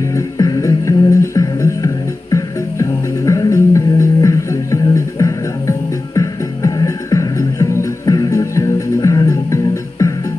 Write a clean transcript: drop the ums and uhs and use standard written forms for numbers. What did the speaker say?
一杯天上的水，照了一眼人世间荒凉。爱恨中飞过千百遍。